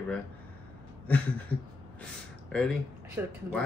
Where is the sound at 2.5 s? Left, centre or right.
Centre.